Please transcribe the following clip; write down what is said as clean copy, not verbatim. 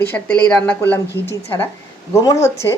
সরিষার তেলেই রান্না করলাম, ঘিটি ছাড়া। গোমর হচ্ছে।